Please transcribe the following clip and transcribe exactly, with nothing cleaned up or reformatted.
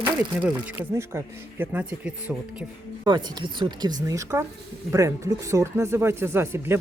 Дев'ять, невеличка знижка п'ятнадцять відсотків. двадцять відсотків знижка. Бренд Люксорт називається, засіб для